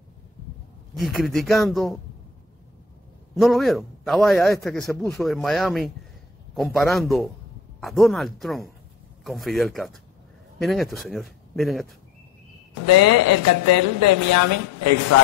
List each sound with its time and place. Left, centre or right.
0.9 s a man's voice: centre
3.3 s a man's voice: centre
12.8 s speech: right